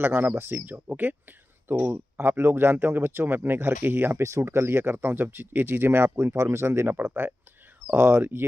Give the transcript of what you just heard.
लगाना बस सीख जाओ। ओके, तो आप लोग जानते होंगे बच्चों, मैं अपने घर के ही यहाँ पे शूट कर लिया करता हूँ जब ये चीज़ें मैं आपको इन्फॉर्मेशन देना पड़ता है। और ये।